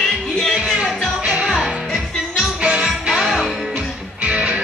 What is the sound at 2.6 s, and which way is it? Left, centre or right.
Music, centre.